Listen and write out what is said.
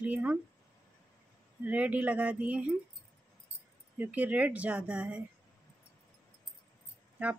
इसलिए हम रेड ही लगा दिए हैं क्योंकि रेड ज़्यादा है। आप।